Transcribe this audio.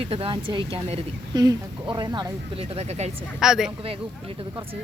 ഇട്ടത് വാങ്ങിച്ച് കഴിക്കാൻ കരുതി. കുറേ നാളെ ഉപ്പിലിട്ടതൊക്കെ കഴിച്ചത്. അതെ. നമുക്ക് വേഗം ഉപ്പിലിട്ടത് കുറച്ച്.